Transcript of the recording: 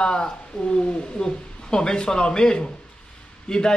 O convencional mesmo. E daí